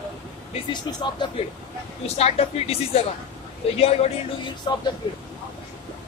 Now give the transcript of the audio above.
This is to stop the feed. To start the feed, this is the one. So here what you will do, you will stop the feed.